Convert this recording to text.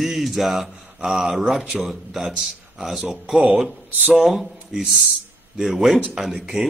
These are rapture that has occurred. Some is they went and they came.